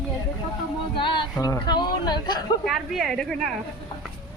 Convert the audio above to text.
কত মজা, খাও না খাও। কার বিয়ে এটা না?